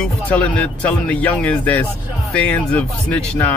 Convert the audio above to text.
Telling the youngins that's fans of Snitch 9.